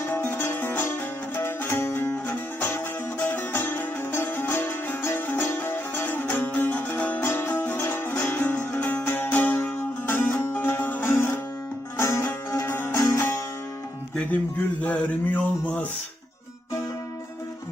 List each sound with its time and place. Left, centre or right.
0.1 s music: left
13.0 s music: left
14.8 s a sound: centre